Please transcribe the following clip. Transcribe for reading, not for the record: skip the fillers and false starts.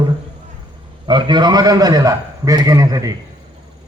अरे, ते रमाकांत आलेला भेट घेण्यासाठी.